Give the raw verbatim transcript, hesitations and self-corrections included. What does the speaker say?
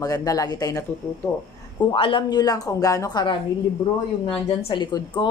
Maganda, lagi tayo natututo. Kung alam nyo lang kung gaano karami libro yung nandyan sa likod ko.